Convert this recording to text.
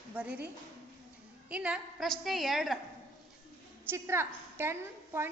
ಬರೀರಿ. ಇನ್ನು ಪ್ರಶ್ನೆ 2ರ ಚಿತ್ರ 10.